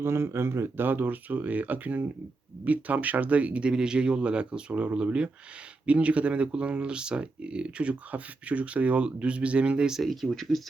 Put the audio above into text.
Kullanım ömrü, daha doğrusu akünün bir tam şarjda gidebileceği yolla alakalı sorular olabiliyor. Birinci kademede kullanılırsa çocuk hafif bir çocuksa, yol düz bir zemindeyse 2,5-3.